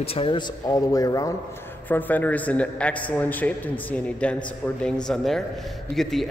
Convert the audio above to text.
Tires all the way around. Front fender is in excellent shape. Didn't see any dents or dings on there. You get the